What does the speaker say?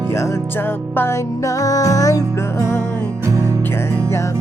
อย่าจากไปไหน เลย แค่อยาก